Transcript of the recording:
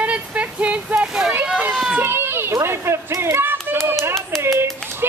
Minutes, 15 seconds. 3:15. 3:15. So that means.